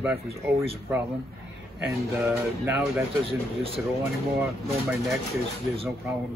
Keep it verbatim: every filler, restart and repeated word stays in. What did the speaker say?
Back was always a problem, and uh, now that doesn't exist at all anymore. Nor my neck, there's, there's no problem.